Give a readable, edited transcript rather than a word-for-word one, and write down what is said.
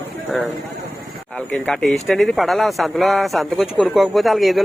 వాళ్ళకి ఇంకా టేస్ట్ అనేది పడాలా. సంతలో సంతకొచ్చి కొనుక్కోకపోతే వాళ్ళకి ఏదో.